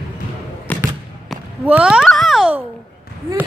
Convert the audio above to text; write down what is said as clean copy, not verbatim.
Whoa!